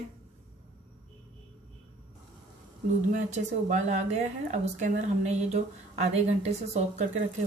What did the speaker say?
दूध में अच्छे से उबाल आ गया है। अब उसके अंदर हमने ये जो आधे घंटे से सोक करके रखे।